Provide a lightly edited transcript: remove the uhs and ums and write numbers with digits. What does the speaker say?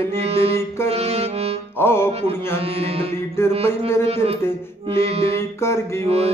लीडरी कर गई। ओ कुड़ियां दी रिंग लीडर बई मेरे दिल ते लीडरी कर गई ओए।